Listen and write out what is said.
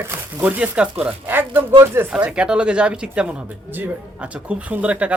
Gorgeous কাজ করা, একদম গর্জিয়াস। আচ্ছা, ক্যাটালগে যাবে ঠিক তেমন হবে। জি ভাই। আচ্ছা, খুব সুন্দর একটা।